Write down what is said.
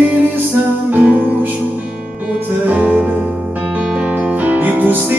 Sam dušu u tebe i pusti.